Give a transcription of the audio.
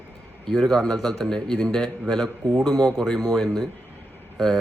ഈ ഒരു കാരണത്താൽ തന്നെ ഇതിന്റെ വില കൂടുമോ കുറയുമോ എന്ന്.